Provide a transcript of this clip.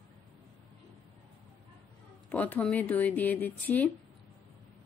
প্রথমে দই দিয়ে দিচ্ছি।